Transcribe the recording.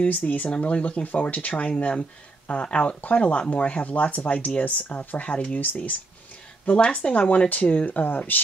Use these, and I'm really looking forward to trying them out quite a lot more. I have lots of ideas for how to use these. The last thing I wanted to